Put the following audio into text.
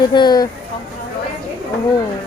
เธอ โอ้โห